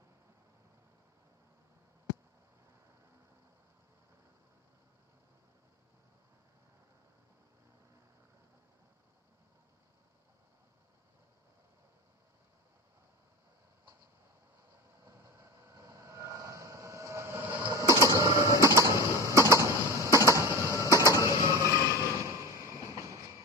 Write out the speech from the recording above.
(no speech)